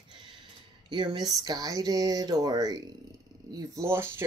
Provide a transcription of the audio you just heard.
You're misguided, or you've lost your